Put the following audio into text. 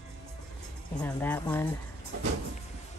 You have that one.